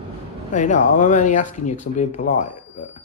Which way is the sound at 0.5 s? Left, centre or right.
Left.